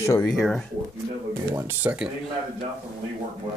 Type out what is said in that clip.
Show you here in 1 second.